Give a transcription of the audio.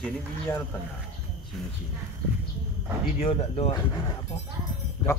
Sini biarkan lah, sini-sini. Jadi dio dak do ini apa?